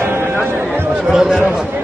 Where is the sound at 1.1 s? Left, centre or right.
Centre.